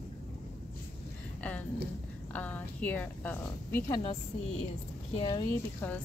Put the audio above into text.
And here we cannot see it clearly because.